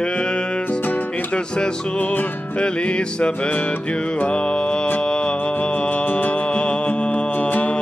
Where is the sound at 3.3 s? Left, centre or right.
Left.